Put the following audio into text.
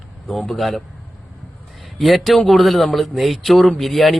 നോമ്പുകാലം. ഏറ്റവും കൂടുതൽ നമ്മൾ നെയ്ച്ചോറും ബിരിയാണി.